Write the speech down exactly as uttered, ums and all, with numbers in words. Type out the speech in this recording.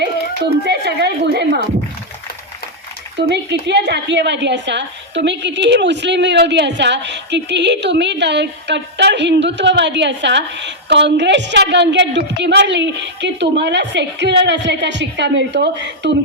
तुमचे सगळे गुन्हे माफ. तुम्ही कितीही जातीयवादी असा, तुम्ही कितीही मुस्लिम विरोधी असा, कितीही तुम्ही द कट्टर हिंदुत्ववादी असा, काँग्रेसच्या गंगेत डुबकी मारली की तुम्हाला सेक्युलर असल्याचा शिक्का मिळतो. तुम.